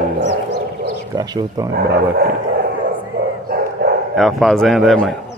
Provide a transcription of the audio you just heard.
Os cachorros estão bravos aqui. É a fazenda, é, mãe?